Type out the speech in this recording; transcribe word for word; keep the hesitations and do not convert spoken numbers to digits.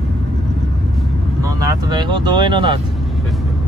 Nonato, velho, rodou, hein, Nonato?